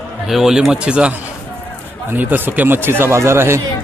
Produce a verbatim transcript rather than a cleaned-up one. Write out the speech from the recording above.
हे ओली मच्छीचा आणि इथं सुक्या मच्छीचा बाजार आहे.